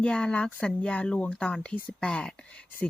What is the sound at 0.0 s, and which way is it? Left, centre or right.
Speech, centre.